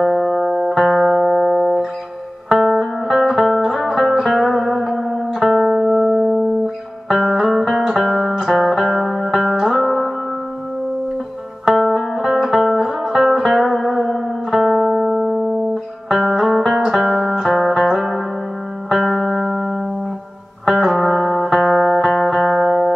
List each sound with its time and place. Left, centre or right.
0.0 s music: centre
5.8 s music: centre
6.0 s music: centre
11.6 s music: centre
14.6 s music: centre